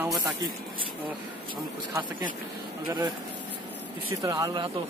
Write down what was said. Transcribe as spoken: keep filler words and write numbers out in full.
होगा ताकि हम कुछ खा सकें। अगर इसी तरह हाल रहा तो।